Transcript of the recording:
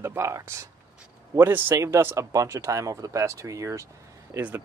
The box. What has saved us a bunch of time over the past 2 years is the